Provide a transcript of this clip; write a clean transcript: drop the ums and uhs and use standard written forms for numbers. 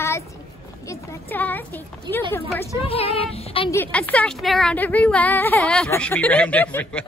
It's fantastic. You can brush your hair and thrash me around everywhere. Thrash me round everywhere.